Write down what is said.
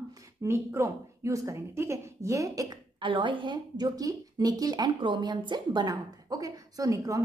Nichrome use करेंगे, ठीक है। ये एक अलॉय है जो कि nickel and chromium से बना होता है। Okay, so nichrome